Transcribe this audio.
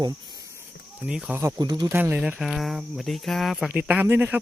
ผม วันนี้ขอขอบคุณทุกๆท่านเลยนะครับสวัสดีครับฝากติดตามด้วยนะครับ